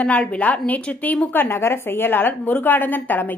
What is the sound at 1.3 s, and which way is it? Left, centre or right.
Speech, left.